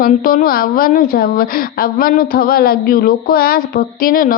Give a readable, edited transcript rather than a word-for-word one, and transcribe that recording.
સંતોનું આવવાનું થવા લાગ્યું. લોકો આ ભક્તિને.